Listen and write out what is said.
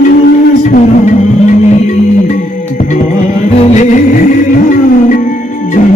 स्वरांनी भारलेला.